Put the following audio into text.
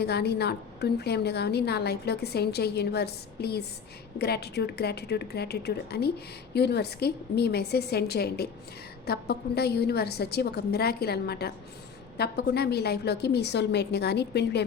కానీ నా ట్విన్ ఫ్లేమ్ని కానీ నా లైఫ్లోకి సెండ్ చేయి universe, please, gratitude, gratitude, gratitude అని యూనివర్స్కి మీ మెసేజ్ సెండ్ చేయండి. తప్పకుండా యూనివర్స్ వచ్చి ఒక మిరాకిల్ అనమాట. తప్పకుండా మీ లైఫ్లోకి మీ సోల్మేట్ని కానీ ట్విన్ ఫ్లేమ్.